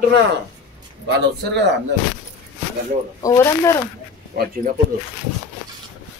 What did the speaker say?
వాళ్ళు వస్తారు కదా అందరు. ఎవరందరూ? వాళ్ళు చిన్నప్పుడు.